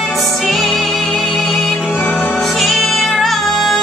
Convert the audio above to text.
Seen. Here.